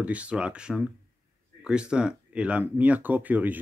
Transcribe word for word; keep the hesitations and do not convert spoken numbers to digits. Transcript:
Destruction. Questa è la mia copia originale.